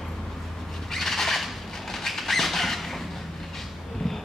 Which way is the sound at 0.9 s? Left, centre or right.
Centre.